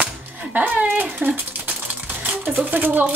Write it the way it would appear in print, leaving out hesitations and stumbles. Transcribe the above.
Hi! This looks like a little